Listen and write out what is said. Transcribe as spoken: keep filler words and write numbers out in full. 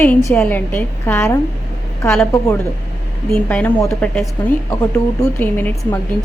ఏం చేయాలి అంటే కారం కలపకూడదు. దీనిపైన మూత పెట్టేసుకుని ఒక two to three minutes మగ్గించు.